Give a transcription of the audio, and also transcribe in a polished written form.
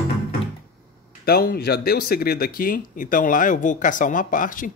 Então, já deu o segredo aqui. Então lá eu vou caçar uma parte.